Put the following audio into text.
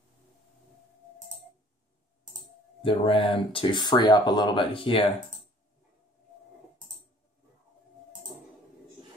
The RAM to free up a little bit here.